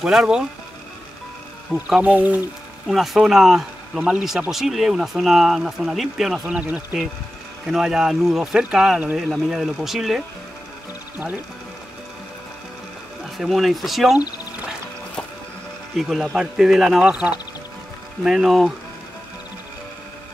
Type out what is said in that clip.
El árbol, buscamos una zona lo más lisa posible, una zona limpia, una zona que no haya nudos cerca, en la medida de lo posible, ¿vale? Hacemos una incisión y con la parte de la navaja menos